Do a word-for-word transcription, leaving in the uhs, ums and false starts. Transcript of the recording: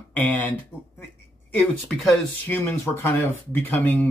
And it's because humans were kind of becoming